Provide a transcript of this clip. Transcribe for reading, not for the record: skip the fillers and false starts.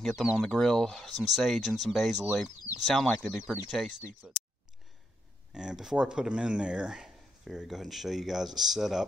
Get them on the grill, some sage and some basil. They sound like they'd be pretty tasty. And before I put them in there, I figure I'd go ahead and show you guys the setup.